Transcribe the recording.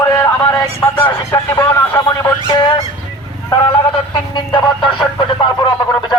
আমার এক মাদ্রাসা শিক্ষার্থী বোন আশামণি বোনকে তারা লাগাতার 3 দিন যাবৎ দর্শন করছে, তারপর আমরা কোনো বিচার।